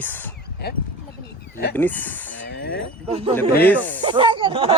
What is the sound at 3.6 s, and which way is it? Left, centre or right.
Speech, centre.